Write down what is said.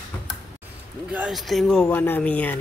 Guys, tengo wana.